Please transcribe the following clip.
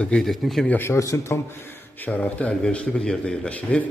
Qeyd etdiyim kimi yaşayış üçün tam şəraiti əlverişli bir yerdə yerləşir ev.